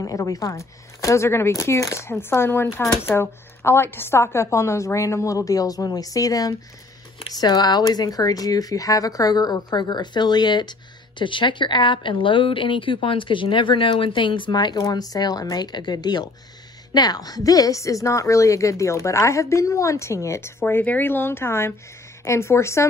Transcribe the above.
It'll be fine. Those are going to be cute and fun one time. So I like to stock up on those random little deals when we see them. So I always encourage you, if you have a Kroger or Kroger affiliate, to check your app and load any coupons, because you never know when things might go on sale and make a good deal. Now, this is not really a good deal, but I have been wanting it for a very long time. And for some